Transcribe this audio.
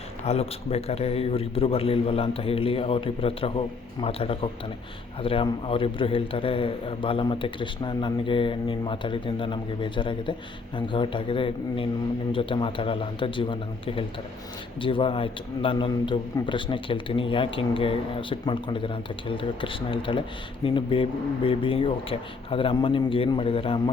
ಹಾಲು ಉಕ್ಸ್ಬೇಕಾದ್ರೆ ಇವರಿಬ್ಬರು ಬರಲಿಲ್ವಲ್ಲ ಅಂತ ಹೇಳಿ ಅವರಿಬ್ಬರ ಹತ್ರ ಮಾತಾಡೋಕೆ ಹೋಗ್ತಾನೆ. ಆದರೆ ಅವರಿಬ್ಬರು ಹೇಳ್ತಾರೆ, ಬಾಲ ಮತ್ತು ಕೃಷ್ಣ, ನನಗೆ ನೀನು ಮಾತಾಡಿದ್ದರಿಂದ ನಮಗೆ ಬೇಜಾರಾಗಿದೆ, ನಂಗೆ ಹರ್ಟ್ ಆಗಿದೆ, ನೀನು ನಿಮ್ಮ ಜೊತೆ ಮಾತಾಡಲ್ಲ ಅಂತ ಜೀವನಕ್ಕೆ ಹೇಳ್ತಾರೆ. ಜೀವ ಆಯಿತು, ನಾನೊಂದು ಪ್ರಶ್ನೆ ಕೇಳ್ತೀನಿ, ಯಾಕೆ ಹಿಂಗೆ ಸಿಟ್ಟು ಮಾಡ್ಕೊಂಡಿದ್ದೀರಾ ಅಂತ ಕೇಳಿದಾಗ ಕೃಷ್ಣ ಹೇಳ್ತಾಳೆ, ನೀನು ಬೇಬಿ ಓಕೆ, ಆದರೆ ಅಮ್ಮ ನಿಮ್ಗೆ ಏನು ಮಾಡಿದ್ದಾರೆ, ಅಮ್ಮ.